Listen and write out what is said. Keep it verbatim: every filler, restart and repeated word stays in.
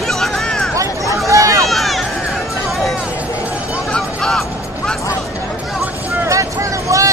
Turn away.